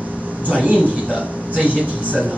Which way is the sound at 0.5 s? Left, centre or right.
Right.